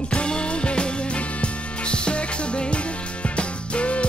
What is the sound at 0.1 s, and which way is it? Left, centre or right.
Music, left.